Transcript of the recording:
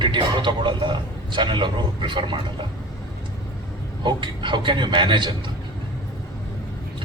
ಅವರು ತಗೊಳ್ಳಲ್ಲ, ಚಾನೆಲ್ ಅವರು ಪ್ರಿಫರ್ ಮಾಡಲ್ಲ. How can you manage ಅಂತ.